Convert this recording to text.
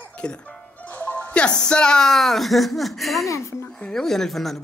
كذا. يا سلام. سلام يا الفنان. يا أبوي أنا الفنان.